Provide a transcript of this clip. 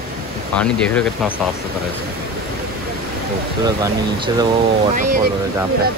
पानी देख रहे हो कितना साफ सुथरा है, खूबसूरत पानी। नीचे से वो वाटरफॉल हो रहा है जहाँ पे।